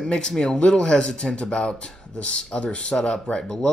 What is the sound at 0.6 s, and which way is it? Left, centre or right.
Speech, left.